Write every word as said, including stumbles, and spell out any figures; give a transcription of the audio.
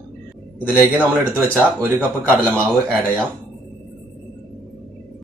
ഇതിലേക്ക് നമ്മൾ എടുത്തു വെച്ച ഒരു കപ്പ് കടലമാവ് ആഡ് ചെയ്യാം.